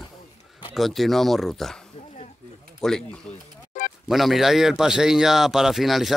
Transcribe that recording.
Continuamos ruta. Oli. Bueno, miráis el paseín ya para finalizar.